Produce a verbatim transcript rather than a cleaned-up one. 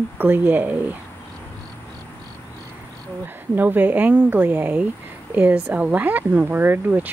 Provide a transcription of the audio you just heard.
Angliae. Novae Angliae is a Latin word which